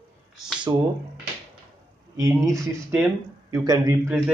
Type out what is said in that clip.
So any system you can represent.